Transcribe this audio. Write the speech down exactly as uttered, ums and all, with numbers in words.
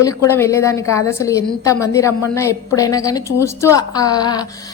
కూడా వెళ్ళేదాన్ని కాదు అసలు. ఎంతమంది రమ్మన్నా ఎప్పుడైనా కానీ చూస్తూ.